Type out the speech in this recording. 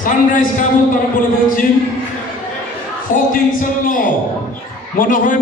Sunrise Kabul আমি বলে ফেলছি। হকিংসের ল মনে হয়।